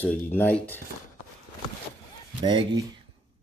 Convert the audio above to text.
To Unite baggie.